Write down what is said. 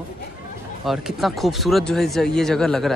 और कितना खूबसूरत जो है ये जगह लग रहा है।